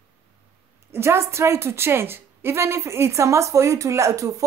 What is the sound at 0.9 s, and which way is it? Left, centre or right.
A woman's voice, right.